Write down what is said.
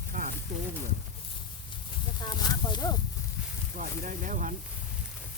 ฆ่าเป็นโตเลย จะฆ่าหมาข่อยเด้อ ว่าที่ได้แล้วหัน